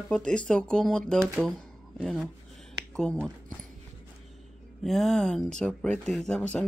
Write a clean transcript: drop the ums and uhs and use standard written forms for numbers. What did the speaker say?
Tapos ito, kumot daw to. Ayan o, kumot. Yan, so pretty. Tapos ang